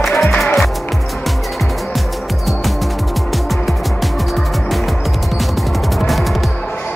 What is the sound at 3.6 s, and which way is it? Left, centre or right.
Music, centre.